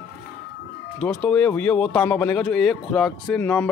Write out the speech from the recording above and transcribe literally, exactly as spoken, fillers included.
दोस्तों ये ये वो तांबा बनेगा जो एक खुराक से नौ।